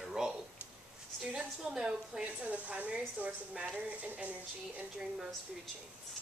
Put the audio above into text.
Role. Students will know plants are the primary source of matter and energy entering most food chains.